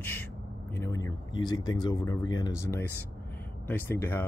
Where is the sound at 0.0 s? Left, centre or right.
Centre.